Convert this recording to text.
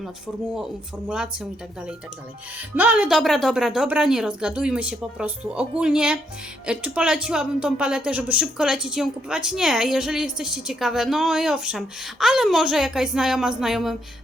Nad formulacją i tak dalej, i tak dalej. No ale dobra, dobra, dobra, nie rozgadujmy się po prostu ogólnie. Czy poleciłabym tą paletę, żeby szybko lecieć i ją kupować? Nie, jeżeli jesteście ciekawe, no i owszem, ale może jakaś znajoma znajomym.